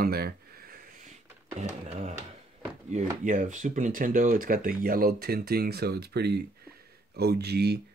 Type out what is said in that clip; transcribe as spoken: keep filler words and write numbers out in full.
There. And uh, you, you have Super Nintendo. It's got the yellow tinting, so it's pretty O G.